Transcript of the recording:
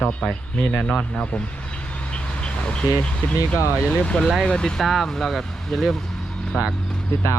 ต่อไปมีแน่นอนนะครับผม โอเค คลิปนี้ก็อย่าลืมกดไลค์กดติดตามแล้วก็อย่าลืมฝากติดตาม